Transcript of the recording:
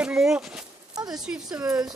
De moi. De suivre ce